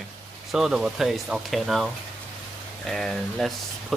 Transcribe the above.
So the water is okay now, and let's put